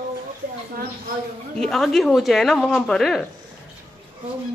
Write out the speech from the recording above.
ये आगे हो जाए ना वहां पर।